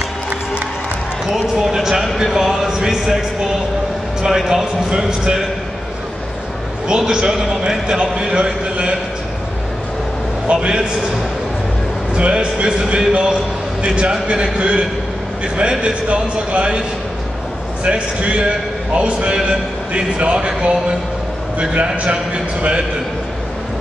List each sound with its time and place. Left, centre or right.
1.3 s speech: centre
4.8 s a man's voice: centre
6.9 s a man's voice: centre
10.5 s a man's voice: right
12.1 s a man's voice: right
17.8 s a man's voice: right